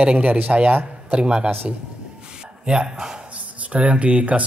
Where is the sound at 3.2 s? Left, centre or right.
Right.